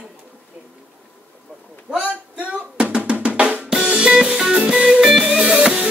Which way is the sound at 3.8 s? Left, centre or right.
Right.